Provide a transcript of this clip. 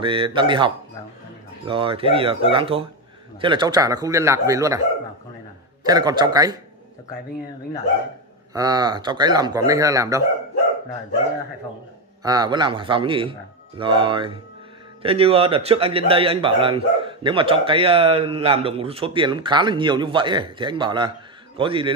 Thì đang đi học. Vâng, đang đi học. Rồi thế thì cố gắng thôi. Thế là cháu trả là không liên lạc về luôn à? Vâng, không liên lạc. Thế là còn cháu cái? Cháu cái Vĩnh Lợi đấy. À, cháu cái làm Quảng Ninh hay là làm đâu? Là dưới Hải Phòng. À, vẫn làm Hải Phòng nhỉ? Vâng. Rồi. Thế như đợt trước anh lên đây anh bảo là nếu mà cháu cái làm được một số tiền nó khá là nhiều như vậy ấy, thì anh bảo là có gì.